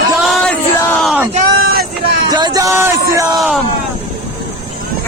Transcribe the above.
Joy Shriram, Joy Joy Shriram.